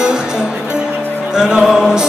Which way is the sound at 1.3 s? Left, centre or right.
Centre.